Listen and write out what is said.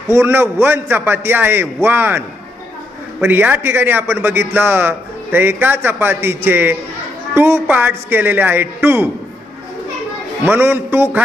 पूर्ण वन चपाती आहे, वन. पण या ठिकाणी आपण बघितलं तर एका चपातीचे टू पार्ट्स केलेले आहेत, टू. म्हणून टू.